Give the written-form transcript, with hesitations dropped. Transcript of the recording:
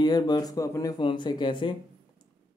Earbuds को अपने phone से कैसे।